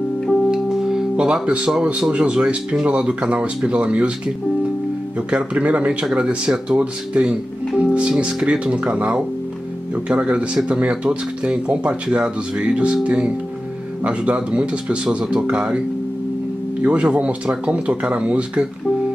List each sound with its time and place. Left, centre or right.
0.5 s speech: centre
5.3 s speech: right
16.8 s speech: right